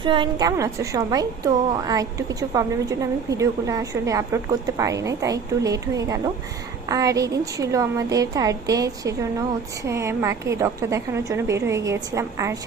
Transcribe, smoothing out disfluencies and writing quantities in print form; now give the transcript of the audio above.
Friend, কেমন আছো সবাই? তো একটু কিছু প্রবলেমের জন্য আমি ভিডিওগুলো আসলে আপলোড করতে পারি নাই, তাই একটু লেট হয়ে গেল। আর এই দিন ছিল আমাদের থার্ড ডে, সেজন্য হচ্ছে মাকে ডক্টর দেখানোর জন্য বের হয়ে গিয়েছিলাম। আর